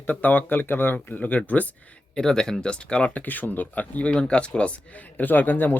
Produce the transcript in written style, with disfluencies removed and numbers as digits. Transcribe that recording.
একটা তাওয়াক্কাল কালার লোকের ড্রেস, এটা দেখেন জাস্ট কালারটা কি সুন্দর আর কি পরিমাণ কাজ করা আছে। এটা হচ্ছে অর্গানজা।